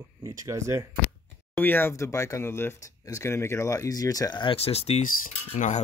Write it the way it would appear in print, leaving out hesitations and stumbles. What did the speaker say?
Meet you guys there. We have the bike on the lift. It's gonna make it a lot easier to access these, not have